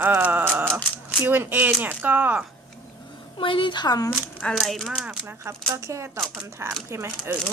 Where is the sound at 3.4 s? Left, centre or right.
Left.